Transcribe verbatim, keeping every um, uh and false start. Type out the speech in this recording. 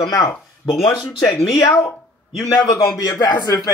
Them out. But once you check me out, you never gonna be a Passion fan.